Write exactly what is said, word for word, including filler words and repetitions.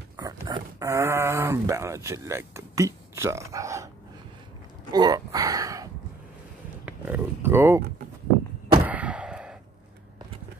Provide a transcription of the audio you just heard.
Uh, balance it like a pizza. There we go.